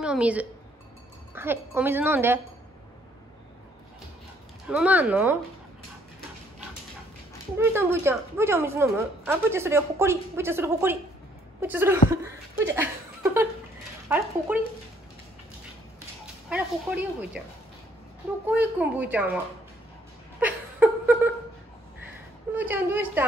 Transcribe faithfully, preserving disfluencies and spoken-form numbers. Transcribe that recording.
お水。はい、お水飲んで。飲まんの？どうしたん、ブーちゃん。ブーちゃんお水飲む？あ、ブーちゃんそれほこり。ブーちゃんそれほこり。ブーちゃんそれ、ブーちゃん。あれほこり？あれほこりよ、ブーちゃん。どこ行くん、ブーちゃんは。ブーちゃんどうした？